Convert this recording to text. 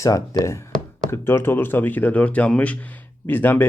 Saatte 44 olur tabii ki de 4 yanmış. Bizden B.